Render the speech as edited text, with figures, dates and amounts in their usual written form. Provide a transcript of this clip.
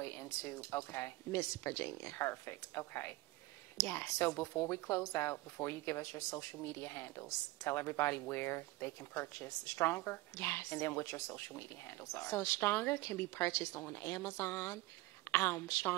Into, okay. Miss Virginia. Perfect. Okay. Yes. So before we close out, before you give us your social media handles, tell everybody where they can purchase Stronger. Yes. And then what your social media handles are. So Stronger can be purchased on Amazon.